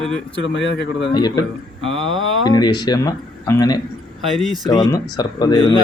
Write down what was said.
അയ്യപ്പൻ, പിന്നീട് യക്ഷിയമ്മ, അങ്ങനെ വന്ന് സർപ്പദൈവങ്ങളെ.